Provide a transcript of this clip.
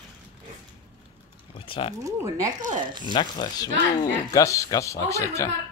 What's that? Ooh, a necklace. Necklace. Ooh, Gus likes it too.